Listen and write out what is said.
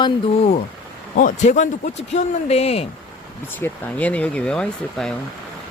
재관도 꽃이 피었는데 미치겠다. 얘는 여기 왜 와 있을까요?